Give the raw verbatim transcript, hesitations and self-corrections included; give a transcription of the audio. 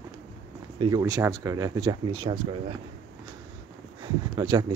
You got all the chavs go there, the Japanese chavs go there. Like Japanese.